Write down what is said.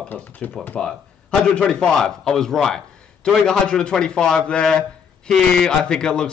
Plus the 2.5. 125, I was right. Doing 125 there. Here, I think it looks